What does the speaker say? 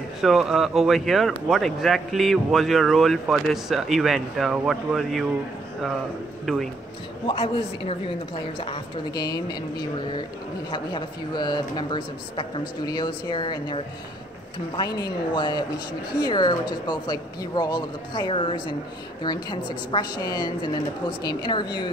So over here, what exactly was your role for this event? What were you doing? Well, I was interviewing the players after the game, and we have a few members of Spectrum Studios here, and they're combining what we shoot here, which is both like B-roll of the players and their intense expressions, and then the post-game interviews.